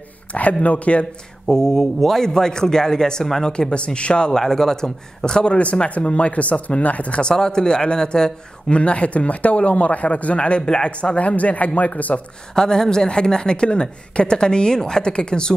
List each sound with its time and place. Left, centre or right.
0.3 s a man's voice: left
1.5 s a man's voice: centre
4.3 s a woman's voice: centre; by 7.2 s left
7.2 s a man's voice: centre; by 12.2 s left
12.5 s a woman's voice: centre